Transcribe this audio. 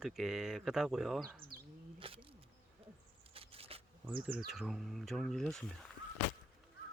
깨끗하고요. 오이들을 조롱조롱 열렸습니다.